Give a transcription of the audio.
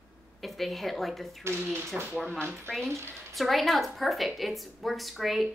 If they hit like the 3 to 4 month range. So right now it's perfect. It works great.